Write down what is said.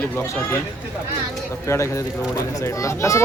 ब्लॉगसाठी. तर पेढा घ्यायचा तिकडे वडील साईडला. कसं?